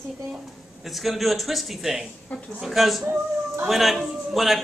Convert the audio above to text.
It's going to do a twisty thing because when I